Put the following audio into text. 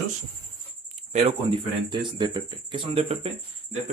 Pero con diferentes DPP. ¿Qué son DPP?